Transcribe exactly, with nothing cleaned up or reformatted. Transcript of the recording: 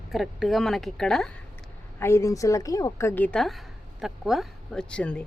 కరెక్ట్గా మనకి ఇక్కడ ఐదు ఇంచులకి ఒక్క గీత తక్కువ వచ్చింది.